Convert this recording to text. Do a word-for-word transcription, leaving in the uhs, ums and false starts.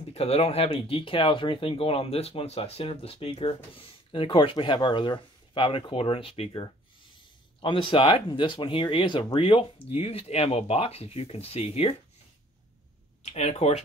Because I don't have any decals or anything going on this one, so I centered the speaker. And of course, we have our other five and a quarter inch speaker on the side. And this one here is a real used ammo box, as you can see here. And of course,